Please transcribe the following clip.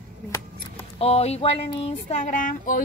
O igual en Instagram, o